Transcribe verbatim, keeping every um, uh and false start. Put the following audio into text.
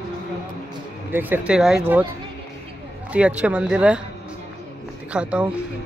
देख सकते हैं गाइस, बहुत ही अच्छे मंदिर है, दिखाता हूँ।